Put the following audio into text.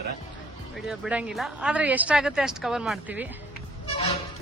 Video ಬಿಡಂಗಿಲ್ಲ. ಆದ್ರೆ ಎಷ್ಟಾಗುತ್ತೆ ಅಷ್ಟು ಕವರ್ ಮಾಡ್ತೀವಿ.